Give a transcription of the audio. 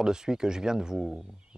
De celui que je viens de vous